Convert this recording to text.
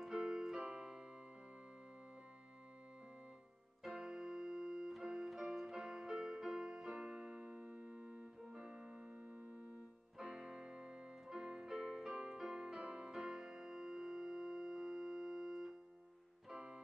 (no speech)